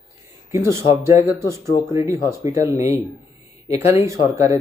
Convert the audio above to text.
কিন্তু সব জায়গায় তো stroke ready hospital নেই। এখানেই সরকারের।